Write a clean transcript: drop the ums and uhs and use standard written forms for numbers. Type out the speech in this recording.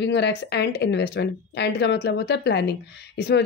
और X and investment. And का मतलब होता है प्लानिंग। इसमें।